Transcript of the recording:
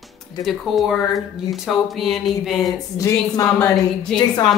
Decor, Utopian Events, Jinx My Money, Jinx My